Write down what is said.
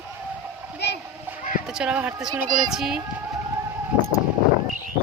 তো চলো আবার হাঁটতে শুরু করেছি।